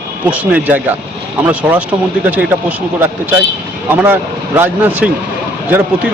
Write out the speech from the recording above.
প্রশ্নের জায়গা। আমরা স্বরাষ্ট্রমন্ত্রীর কাছে এটা প্রশ্ন করে রাখতে চাই। আমরা রাজনাথ সিং যারা